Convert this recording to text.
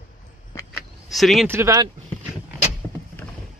Sitting into the van.